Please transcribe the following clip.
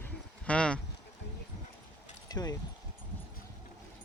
हां, ठेवा एक.